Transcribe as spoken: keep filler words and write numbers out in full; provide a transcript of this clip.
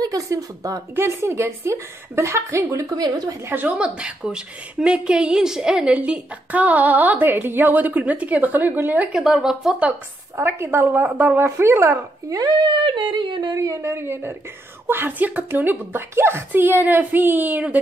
جالسين في الدار، جالسين جالسين. بالحق غير نقول لكم يا البنات واحد الحاجة وما تضحكوش، ما كاينش أنا اللي قاضي عليا ودوك البنات اللي كيدخلوا يقول لي راكي ضاربه بوتوكس، راكي ضاربه ضاربه filler، يا ناري يا ناري يا ناري يا ناري، وعرفتي قتلوني بالضحك يا أختي أنا فين.